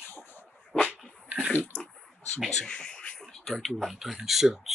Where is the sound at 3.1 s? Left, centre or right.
Centre.